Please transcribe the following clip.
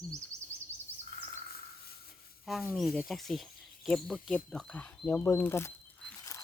ทางนี้ก็จักสิเก็บบ่เก็บดอกค่ะ เดี๋ยวเบิ่งกัน